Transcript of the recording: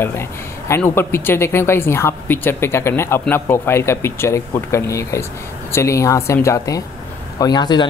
रहे हैं। एंड ऊपर पिक्चर देख रहे हैं गाइस, यहाँ पे पिक्चर पे क्या करना है, अपना प्रोफाइल का पिक्चर एक पुट करनी है गाइस। चलिए यहाँ से हम जाते हैं और यहाँ से जाने।